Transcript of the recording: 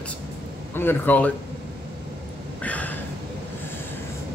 I'm gonna call it.